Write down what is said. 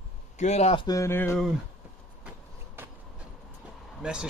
Good afternoon. Message.